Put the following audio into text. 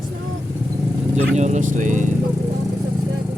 Junior Lustre.